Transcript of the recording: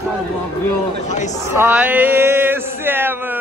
Hi, Sam.